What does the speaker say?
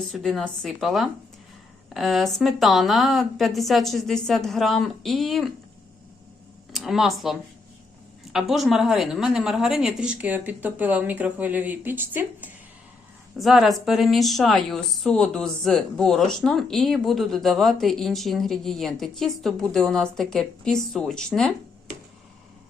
Сюди насипала. Сметана 50-60 грам і масло. Або ж маргарин. У мене маргарин, я трішки підтопила в мікрохвильовій пічці. Зараз перемішаю соду з борошном і буду додавати інші інгредієнти. Тісто буде у нас таке пісочне.